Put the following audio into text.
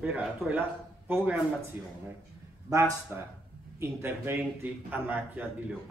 È la programmazione. Basta interventi a macchia di leopardo.